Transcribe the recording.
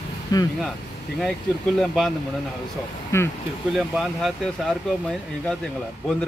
हिंगा थिंगा एक चिरकुलें बांद म्हणून आहा असो. चिरकुलें बांद आहा ते सारको हिंगा तेंगला बोंद्र.